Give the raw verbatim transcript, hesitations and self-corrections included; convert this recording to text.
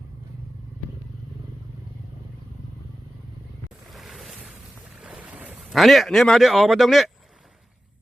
อันนี้นี่มาได้ออกมาตรงนี้